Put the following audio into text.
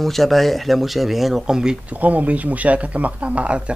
المتابعة يا أحلى متابعين، وقوموا بمشاركة المقطع مع.